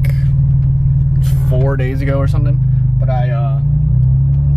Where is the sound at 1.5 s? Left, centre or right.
Centre.